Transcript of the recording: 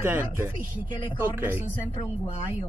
Ma capisci che le corna sono sempre un guaio?